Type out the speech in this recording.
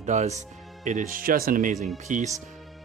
Does. It is just an amazing piece.